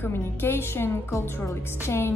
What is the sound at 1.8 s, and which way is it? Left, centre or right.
Music, left.